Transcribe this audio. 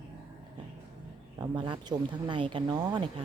เรามารับชมทั้งในกันเนาะนะคะ